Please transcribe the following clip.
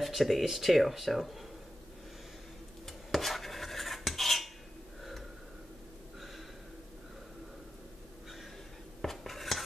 To these too, so.